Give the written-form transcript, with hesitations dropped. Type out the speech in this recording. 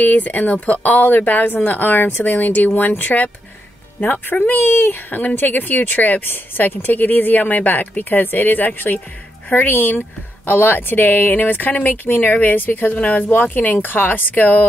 And they'll put all their bags on the arm so they only do one trip. Not for me. I'm gonna take a few trips so I can take it easy on my back because it is actually hurting a lot today, and it was kind of making me nervous because when I was walking in Costco,